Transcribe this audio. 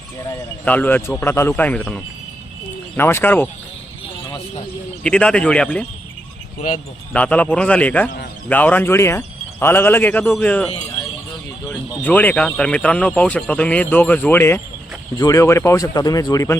चोपडा तालुका आहे मित्रांनो. नमस्कार भाऊ. नमस्कार. किती दात आहे जोडी आपली? पुरात भाऊ. दाताला पूर्ण झाली आहे का? गावरान जोडी आहे. अलग अलग आहे का दोघ? जोड आहे का? तर मित्रांनो, पाहू शकता तुम्ही, दोघं जोड आहे. जोडी वगैरे पाहू शकता तुम्ही, जोडी पण.